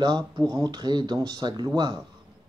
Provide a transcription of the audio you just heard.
pour entrer dans sa gloire?